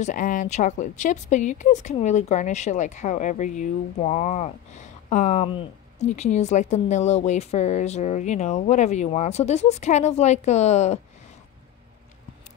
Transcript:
And chocolate chips, but you guys can really garnish it like however you want. You can use like the Nilla wafers or, you know, whatever you want. So this was kind of like a